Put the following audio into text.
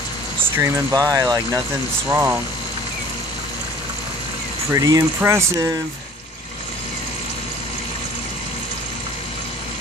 Streaming by like nothing's wrong. Pretty impressive.